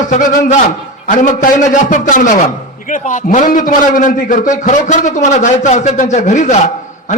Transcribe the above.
सगळेजण जाल आणि मग ताईंना जास्तच काम लावाल. म्हणून मी तुम्हाला विनंती करतोय, खरोखर जर तुम्हाला जायचं असेल त्यांच्या घरी जा. आणि